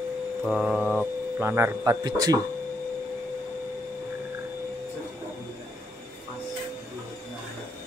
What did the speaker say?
Box planar 4 biji.